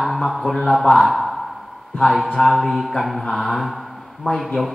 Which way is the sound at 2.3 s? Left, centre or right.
Centre.